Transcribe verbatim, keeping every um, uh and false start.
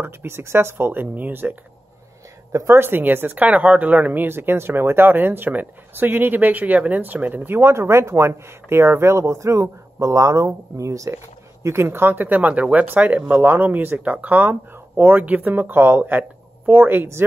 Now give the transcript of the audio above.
To be successful in music. The first thing is, it's kind of hard to learn a music instrument without an instrument, so you need to make sure you have an instrument. And if you want to rent one, they are available through Milano Music. You can contact them on their website at milano music dot com or give them a call at four eight zero,